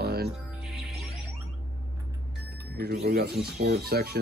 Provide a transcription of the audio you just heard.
Here's where we got some sports section.